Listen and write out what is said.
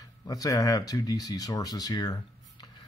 Let's say I have two DC sources here.